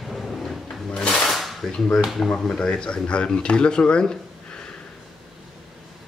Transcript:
In meinem Rechenbeispiel machen wir da jetzt einen halben Teelöffel rein.